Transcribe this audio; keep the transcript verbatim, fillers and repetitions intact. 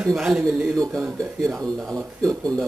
في معلم اللي له كمان تأثير على على كثير طلاب.